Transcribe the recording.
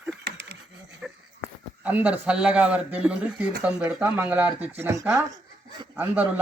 అందరు చల్లగా వర్ధిల్లుండ్రి. తీర్థం పెడతా మంగళారతి ఇచ్చినాక అందరూ.